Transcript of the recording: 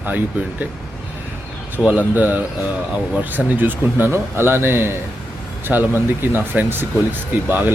ఆగిపోయి ఉంటే. సో వాళ్ళందరూ ఆ వర్క్స్ అన్నీ చూసుకుంటున్నాను. అలానే చాలామందికి నా ఫ్రెండ్స్, కొలీగ్స్కి బాగా.